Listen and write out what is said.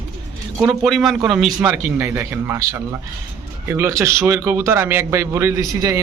কোনো পরিমাণ কোনো মিসমার্কিং নাই দেখেন মাশাআল্লাহ। এগুলো হচ্ছে শোয়ের কবুতর। আমি এক ভাই বলে দিছি যে।